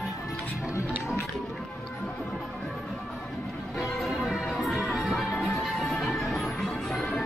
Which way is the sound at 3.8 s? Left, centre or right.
Centre.